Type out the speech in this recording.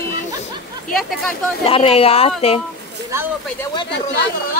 Y este calzón se La regaste. De lado, de vuelta, rodando, rodando.